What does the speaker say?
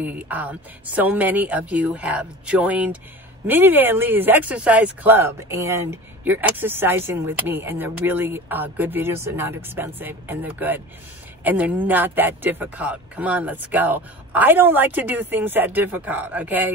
So many of you have joined Minivan Lee's Exercise Club, and you're exercising with me, and they're really good videos. They're not expensive, and they're good, and they're not that difficult. Come on, let's go. I don't like to do things that difficult, okay?